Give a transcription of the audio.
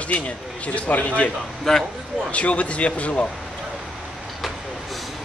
Рождения через пару недель. Да. Чего бы ты себе пожелал?